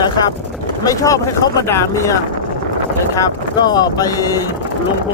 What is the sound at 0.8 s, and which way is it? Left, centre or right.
Speech, centre.